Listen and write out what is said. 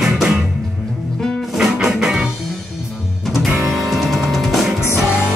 (no speech)